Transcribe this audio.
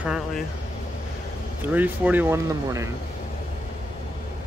Currently 3:41 in the morning.